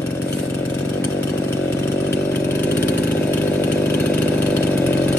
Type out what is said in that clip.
(no speech)